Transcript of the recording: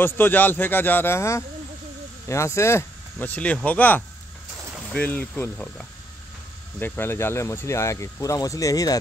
दोस्तों जाल फेंका जा रहा है, यहाँ से मछली होगा, बिल्कुल होगा। देख पहले जाल में मछली आया कि पूरा मछली यही रहता।